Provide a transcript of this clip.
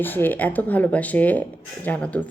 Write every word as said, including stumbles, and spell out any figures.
সে এত ভালোবাসে জান্নাতুল।